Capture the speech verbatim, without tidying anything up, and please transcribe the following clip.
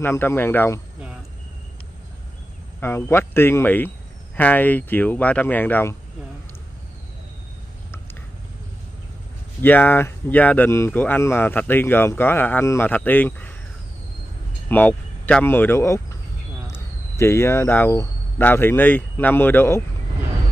năm trăm ngàn đồng. Dạ. À, Quách Tiên Mỹ hai triệu ba trăm ngàn đồng. Dạ. Gia, gia đình của anh mà Thạch Yên gồm có là anh mà Thạch Yên một trăm mười đô Úc. Dạ. Chị Đào Đào Thị Ni năm mươi đô Úc. Dạ.